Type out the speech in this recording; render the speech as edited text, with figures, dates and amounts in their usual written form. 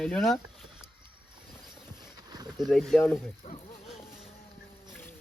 લઈ લ્યો ને. બધું લઈ જ લેવાનું છે.